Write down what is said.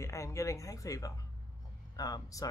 And getting hay fever. So.